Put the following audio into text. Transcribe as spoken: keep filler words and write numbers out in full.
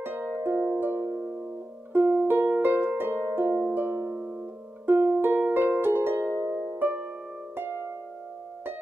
(no speech)